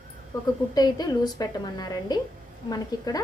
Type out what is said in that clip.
ఒక కుట్టు అయితే లూజ్ పెట్టమన్నారండి. మనకి ఇక్కడ.